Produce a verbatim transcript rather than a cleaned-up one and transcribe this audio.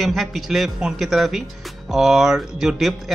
है पिछले फ़ोन की तरह ही, और जो डेप्थ।